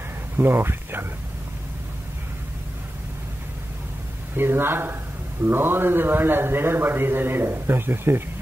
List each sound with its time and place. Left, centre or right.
0.4 s a man's voice: right
4.4 s a man's voice: right